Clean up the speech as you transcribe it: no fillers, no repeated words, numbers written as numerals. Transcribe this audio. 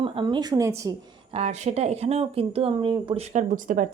আমি শুনেছি, আর সেটা এখানেও কিন্তু আমি পরিষ্কার বুঝতে পারছি।